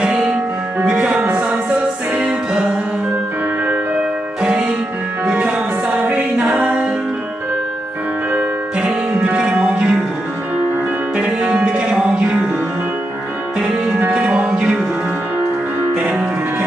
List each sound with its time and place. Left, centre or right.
0.0 s music: centre
4.4 s music: centre
8.7 s music: centre
11.1 s music: centre
13.6 s music: centre
16.0 s music: right